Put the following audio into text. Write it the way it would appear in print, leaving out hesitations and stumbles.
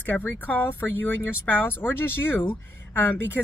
Discovery call for you and your spouse, or just you, because